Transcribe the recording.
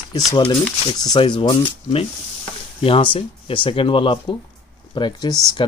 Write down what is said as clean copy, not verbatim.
इस वाले में एक्सरसाइज 1 में यहाँ से ये सेकंड वाला आपको प्रैक्टिस कर।